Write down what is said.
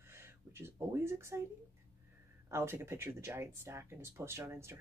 which is always exciting. I'll take a picture of the giant stack and just post it on Instagram.